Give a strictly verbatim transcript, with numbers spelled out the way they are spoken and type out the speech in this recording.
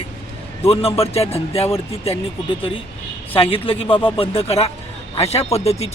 दोन नंबरच्या धंद्यावरती त्यांनी कुठेतरी सांगितलं की बाबा बंद करा, अशा पद्धतीची.